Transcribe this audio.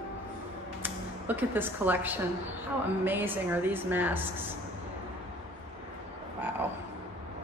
Look at this collection. How amazing are these masks? Wow.